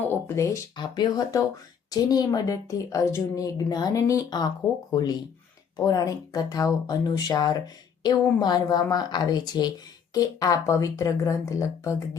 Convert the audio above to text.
ઉપદેશ આપ્યો હતો, જેની મદદથી અર્જુનની જ્ઞાનની આંખો ખુલી. પૌરાણિક કથાઓ અનુસાર એવું માનવામાં આવે છે કે આ પવિત્ર ગ્રંથ લગભગ